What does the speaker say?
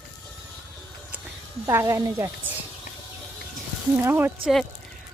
বাগানে যাচ্ছি। হচ্ছে।